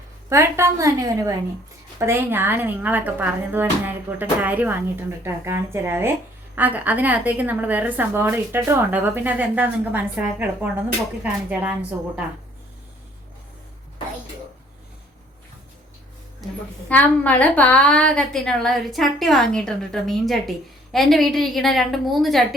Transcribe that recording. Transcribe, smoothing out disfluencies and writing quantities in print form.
പെട്ടെന്ന് തന്നെ ഇവന് പനി. അപ്പോൾ അതേ ഞാൻ നിങ്ങളൊക്കെ പറഞ്ഞതുപോലെ ഞാൻ കൂട്ടം കാര്യം വാങ്ങിയിട്ടുണ്ട് കേട്ടോ, കാണിച്ചു തരാവേ. അതിനകത്തേക്ക് നമ്മൾ വേറൊരു സംഭവം കൂടെ ഇട്ടിട്ടുമുണ്ട്. അപ്പോൾ പിന്നെ അതെന്താ നിങ്ങൾക്ക് മനസ്സിലാക്കാൻ എളുപ്പമുണ്ടെന്ന് പൊക്കി കാണിച്ചേടാൻ സുകൂട്ടാ. നമ്മൾ പാകത്തിനുള്ള ഒരു ചട്ടി വാങ്ങിയിട്ടുണ്ട് കേട്ടോ, മീൻ ചട്ടി. എന്റെ വീട്ടിലിരിക്കുന്ന 2-3 ചട്ടി.